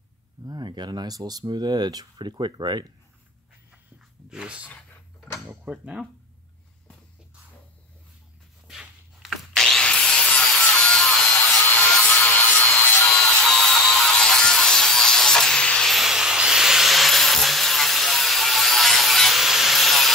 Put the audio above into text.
All right, got a nice little smooth edge. Pretty quick, right? Do this real quick now.